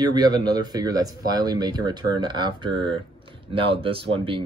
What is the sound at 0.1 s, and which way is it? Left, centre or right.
Speech, centre.